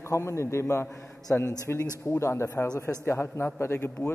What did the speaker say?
Kommen, indem er seinen Zwillingsbruder an der Ferse festgehalten hat bei der Geburt.